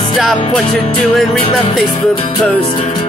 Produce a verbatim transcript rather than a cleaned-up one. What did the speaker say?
Stop what you're doing, read my Facebook post.